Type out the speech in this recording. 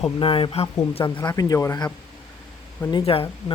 ผมนายภาคภูมิจันทรพิญโยนะครับ วันนี้จะน